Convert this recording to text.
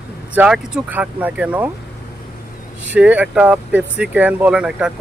যা কিছু খাক না কেন, সে একটা পেপসি can বলেন, একটা।